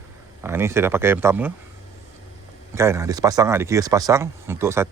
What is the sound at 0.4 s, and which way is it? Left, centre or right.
Speech, centre.